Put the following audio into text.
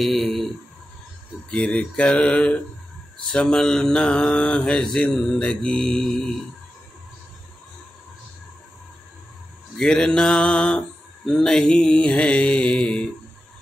गिर कर संभलना है जिंदगी, गिरना नहीं है।